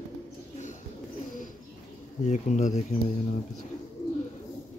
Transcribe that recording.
ये कुंदा देखें मेरे जनाब इसका।